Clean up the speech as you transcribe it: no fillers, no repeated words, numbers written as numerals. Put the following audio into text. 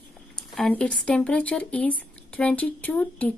and its temperature is 22